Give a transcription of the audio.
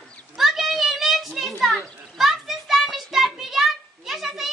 Bugün 23 Nisan. Bak seslenmiş dört bir yan. Yaşasın.